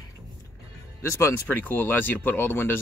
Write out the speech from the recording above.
This button's pretty cool. It allows you to put all the windows